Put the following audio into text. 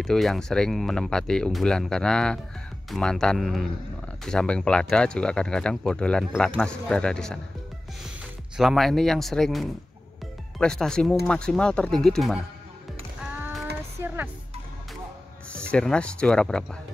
Itu yang sering menempati unggulan karena mantan di samping Pelada juga kadang-kadang bodolan pelatnas berada di sana. Selama ini yang sering prestasimu maksimal tertinggi di mana? Sirnas. Sirnas juara berapa?